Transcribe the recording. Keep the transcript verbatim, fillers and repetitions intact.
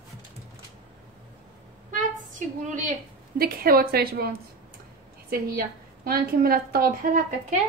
ما عرفت تيقولوا لي ديك حلوة ريشبوند حتى هي. وأنا نكمل هاد الطاوه بحال هكا.